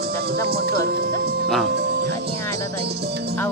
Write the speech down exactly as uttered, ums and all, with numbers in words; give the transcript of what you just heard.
सुत्दा मुन्टोहरू दुख्छ। अनि यहाँ आएर त।